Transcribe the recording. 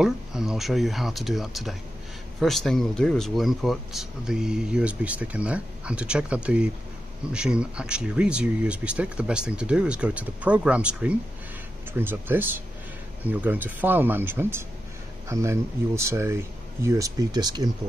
And I'll show you how to do that today. First thing we'll do is we'll input the USB stick in there, and to check that the machine actually reads your USB stick, the best thing to do is go to the program screen, which brings up this, and you'll go into file management, and then you will say USB disk import.